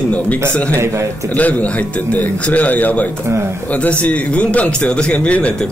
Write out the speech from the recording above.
のミックスが入って、ライブが入ってて、それはやばいと。私、文版来て私が見れないって。